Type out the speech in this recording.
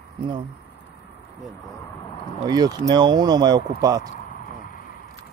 No. Niente. No, io ne ho uno ma è occupato. Ah.